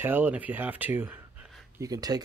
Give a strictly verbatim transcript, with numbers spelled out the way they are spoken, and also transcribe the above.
Tell, and if you have to, you can take